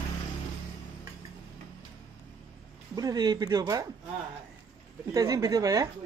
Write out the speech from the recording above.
Boleh di video, Pak? Minta izin video, Pak, ya?